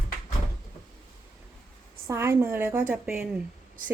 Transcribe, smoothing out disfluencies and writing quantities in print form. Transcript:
ซ้ายมือเลยก็จะเป็น